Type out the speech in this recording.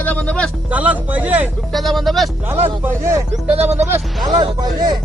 बंदोबस्त झालाच पाहिजे. बिबट्याचा बंदोबस्त झालाच पाहिजे. बिबट्याचा बंदोबस्त झालाच पाहिजे.